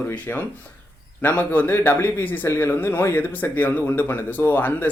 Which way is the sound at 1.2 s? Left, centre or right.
Left.